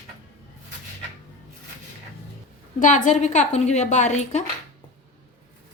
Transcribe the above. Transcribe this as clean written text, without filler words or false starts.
गाजर बी कापून घेऊया बारीक.